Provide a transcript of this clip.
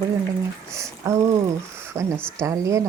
ഉണ്ടെങ്കിൽ ഓ നൊസ്റ്റാൾജിയ.